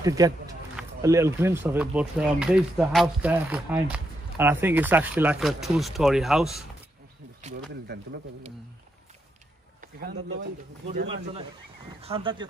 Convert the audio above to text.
To get a little glimpse of it, but there's the house there behind, and I think it's actually like a two-story house.